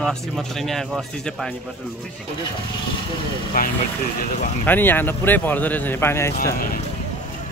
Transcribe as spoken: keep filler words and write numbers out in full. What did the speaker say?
अस्ति मात्रै नै आएको, अस्ति चाहिँ पानी परेर लो। पानी। अनि यहाँ त पुरै पर्दो रहेछ नि पानी आइस।